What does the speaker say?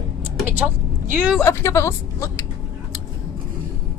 Mitchell, you open your bubbles. Look.